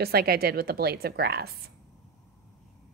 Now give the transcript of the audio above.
Just like I did with the blades of grass.